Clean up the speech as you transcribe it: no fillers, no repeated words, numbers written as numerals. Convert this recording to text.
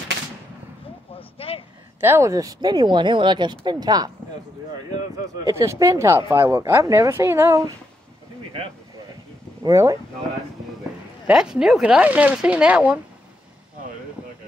What was that? That was a spinny one. It was like a spin top. Yeah, that's what they are. Yeah, that's what It's a spin top firework. I've never seen those. I think we have before, actually. Really? No, that's new, baby. That's new, because I've never seen that one. Oh, it is? Okay.